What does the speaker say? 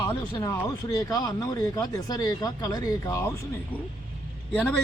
ఆలోచన ఆవుసు రేఖ, అన్నం రేఖ, దశరేఖ, కళరేఖ ఆవుసు నీకు 80.